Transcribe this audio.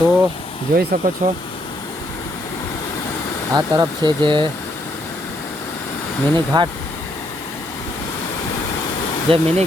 તો જોઈ શકો છો, આ તરફ છે જે મિની ઘાટ, જે મિની.